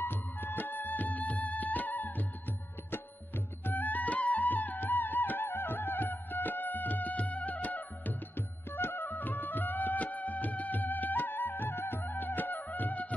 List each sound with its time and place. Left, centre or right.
0.0 s music: left